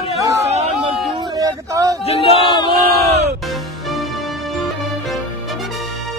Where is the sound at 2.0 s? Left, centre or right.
Left.